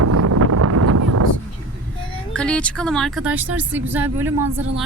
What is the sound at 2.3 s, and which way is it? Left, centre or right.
Speech, centre.